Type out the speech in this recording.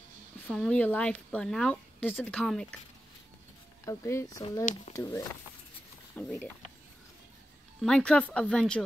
From real life, but now this is the comic. Okay, so let's do it. I'll read it. Minecraft Adventure.